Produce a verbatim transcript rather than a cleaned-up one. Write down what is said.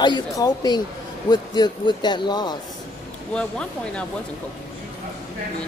Are you coping with the, with that loss? Well, at one point I wasn't coping. You